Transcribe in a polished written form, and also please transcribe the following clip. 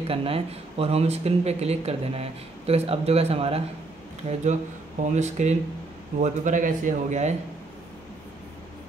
करना है और होम स्क्रीन पे क्लिक कर देना है। तो गाइस अब जो गाइस हमारा जो home screen wallpaper है गाइस ये हो गया है।